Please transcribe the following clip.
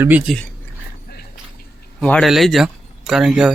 બીજી વાડે લઈ જા, કારણ કે.